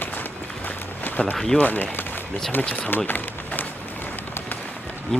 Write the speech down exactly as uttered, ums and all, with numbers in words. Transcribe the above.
ただ冬はね、めちゃめちゃ寒い。今